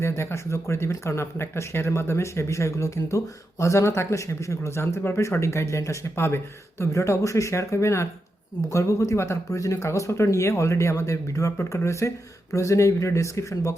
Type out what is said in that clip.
দেখার সুযোগ করে দিবেন, কারণ আপনার একটা শেয়ারের মাধ্যমে সে বিষয়গুলো কিন্তু অজানা থাকলে সে বিষয়গুলো জানতে পারবে, সঠিক গাইডলাইনটা সে পাবে। তো ভিডিওটা অবশ্যই শেয়ার করবেন। আর গর্ভবতী বা তার প্রয়োজনীয় কাগজপত্র নিয়ে অলরেডি আমাদের ভিডিও আপলোড করা রয়েছে, প্রয়োজনীয় এই video description box.